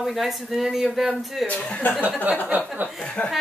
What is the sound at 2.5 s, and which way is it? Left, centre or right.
Speech, right.